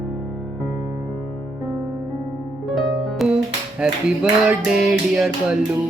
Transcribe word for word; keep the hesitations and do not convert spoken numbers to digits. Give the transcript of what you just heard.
Happy birthday dear Pallu.